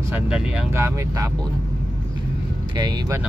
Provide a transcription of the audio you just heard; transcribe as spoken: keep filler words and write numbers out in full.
Sandali ang gamit, tapon. Kaya yung iba na.